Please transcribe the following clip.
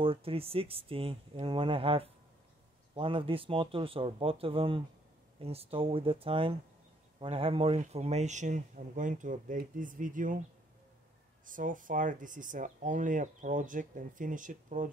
360, and when I have one of these motors or both of them installed with the time, when I have more information, I'm going to update this video. So far this is only a project and finished project.